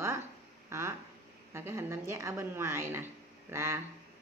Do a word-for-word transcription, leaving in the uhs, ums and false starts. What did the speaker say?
Đó là cái hình tam giác ở bên ngoài nè là.